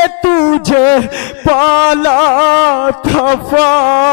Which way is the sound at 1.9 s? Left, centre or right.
Left.